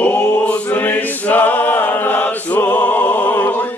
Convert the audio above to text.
Uzmi sanak svoj.